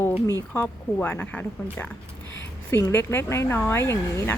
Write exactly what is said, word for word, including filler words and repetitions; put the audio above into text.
มีครอบครัวนะคะ ทุกคนจ๋า สิ่งเล็กๆ น้อยๆอย่างนี้นะ